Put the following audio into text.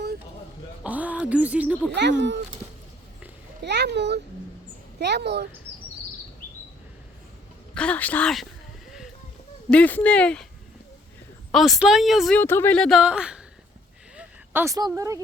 Aa, gözlerine bakın. Lemur. Lemur. Arkadaşlar. Defne. Aslan yazıyor tabelada. Aslanlara.